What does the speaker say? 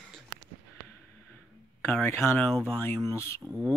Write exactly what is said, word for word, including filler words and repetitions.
Karekano Volumes